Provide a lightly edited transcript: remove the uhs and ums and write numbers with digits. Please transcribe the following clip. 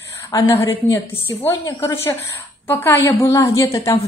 Она говорит, нет, ты сегодня. Короче, пока я была где-то там в